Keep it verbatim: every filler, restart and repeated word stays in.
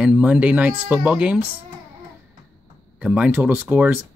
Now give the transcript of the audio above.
And Monday night's football games. Combined total scores.